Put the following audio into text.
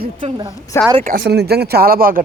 శారీ అసలు నిజంగా చాలా బాగా.